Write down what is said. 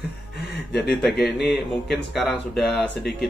Jadi TG ini mungkin sekarang sudah sedikit